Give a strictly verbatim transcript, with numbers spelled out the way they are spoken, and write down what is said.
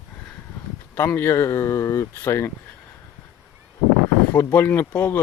Там є е, цей футбольне поле.